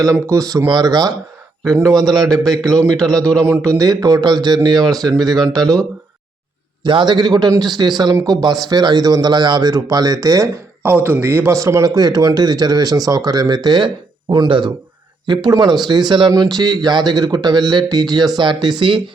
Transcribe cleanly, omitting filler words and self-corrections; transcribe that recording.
శ్రీశైలంకు సుమారుగా 270 కిలోమీటర్ల దూరం ఉంటుంది. Total journey hours 8 గంటలు. యాదగిరిగుట్ట నుంచి శ్రీశైలంకు బస్ ఫేర్ 550 రూపాయలు అయితే అవుతుంది. ఈ బస్సులో మనకు ఎటువంటి రిజర్వేషన్ సౌకర్యం అయితే ఉండదు. ఇప్పుడు మనం శ్రీశైలం నుంచి యాదగిరిగుట్ట వెళ్ళే టీజీఎస్ఆర్టీసీ.